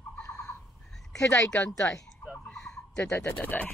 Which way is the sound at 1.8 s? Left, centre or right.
Left.